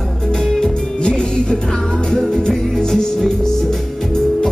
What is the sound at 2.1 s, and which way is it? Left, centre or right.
Music, centre.